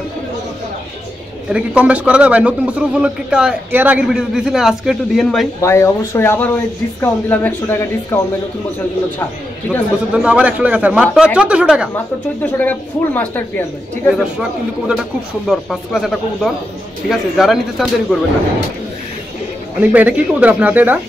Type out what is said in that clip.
এটা কি কম বেশ করা যায় ভাই? নতুন বছর উপলক্ষে এর আগের ভিডিওতে দিয়েছিলেন, আজকে একটু দিয়েন ভাই। ভাই অবশ্যই, আবার ওই ডিসকাউন্ট দিলাম 100 টাকা ডিসকাউন্ট ভাই, নতুন বছরের জন্য ছাড়, ঠিক আছে? নতুন বছরের জন্য আবার 100 টাকা ছাড়, মাত্র 1400 টাকা। মাত্র 1400 টাকা ফুল মাস্টার পেয়ার ভাই, ঠিক আছে? দর্শক কিন্তু কবুতরটা খুব সুন্দর, ফার্স্ট ক্লাস একটা কবুতর, ঠিক আছে? যারা নিতে চান দেরি করবেন না। অনেক ভাই, এটা কি কবুতর আপনার হাতে? এটা?